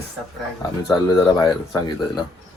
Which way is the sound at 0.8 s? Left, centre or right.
Centre.